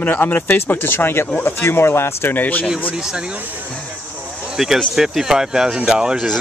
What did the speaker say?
I'm gonna Facebook to try and get a few more last donations. What are you sending them? Because $55,000 isn't.